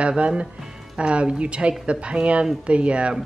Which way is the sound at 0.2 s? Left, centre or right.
Right.